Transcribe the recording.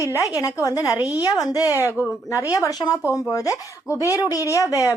எனக்கு வந்து நிறைய வருஷமாக போகும்போது குபேருடைய.